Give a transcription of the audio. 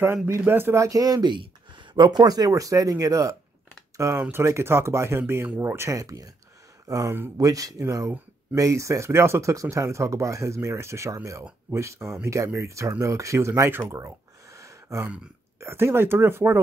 Trying to be the best that I can be. But of course, they were setting it up so they could talk about him being world champion, which, you know, made sense. But they also took some time to talk about his marriage to Sharmell, which he got married to Sharmell because she was a Nitro girl. I think like 3 or 4 of